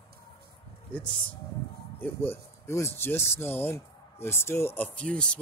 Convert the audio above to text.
It was just snowing. There's still a few